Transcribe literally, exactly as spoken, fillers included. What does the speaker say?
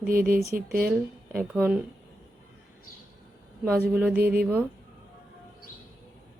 দিয়ে দিয়েছি তেল, এখন মাছগুলো দিয়ে দিব।